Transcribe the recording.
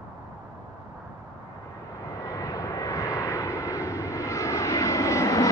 (no speech)